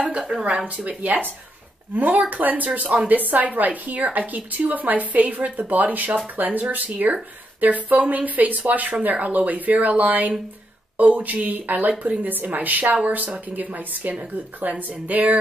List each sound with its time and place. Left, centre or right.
0.3 s a woman's voice: right
2.0 s a woman's voice: right